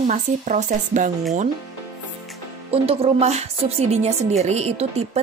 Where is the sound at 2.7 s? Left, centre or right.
Right.